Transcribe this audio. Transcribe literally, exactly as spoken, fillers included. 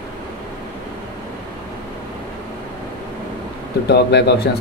तो talk back option.